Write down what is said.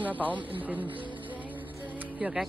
Baum im Wind. Direkt.